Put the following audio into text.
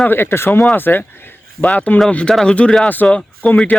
একটা সময় আছে, বা তোমরা যারা হুজুররা আছো, কমিটি।